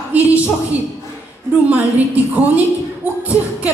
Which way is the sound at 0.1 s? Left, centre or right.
Centre.